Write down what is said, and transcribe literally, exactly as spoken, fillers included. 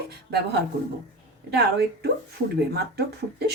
ব্যবহার করব। এটা আরও একটু ফুটবে, মাত্র ফুটতে।